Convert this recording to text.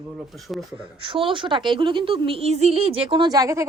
আপনার 1600 টাকা। 1600 টাকা। এগুলো কিন্তু ইজিলি যে কোনো জায়গা থেকে।